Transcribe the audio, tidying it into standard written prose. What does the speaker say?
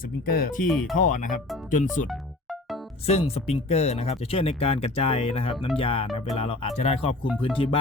สปริงเกอร์ที่ท่อนะครับจนสุด ซึ่งสปริงเกอร์นะครับจะช่วยในการกระจายนะครับน้ำยานะครับเวลาเราอาจจะได้ครอบคลุมพื้นที่บ้าน